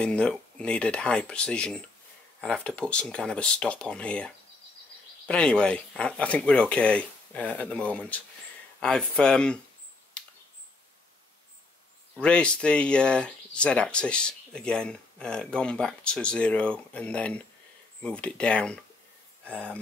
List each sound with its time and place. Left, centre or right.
0.0 s speech: centre
12.2 s speech: centre